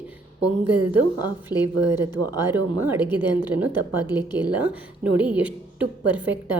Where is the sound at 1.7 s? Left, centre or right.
Right.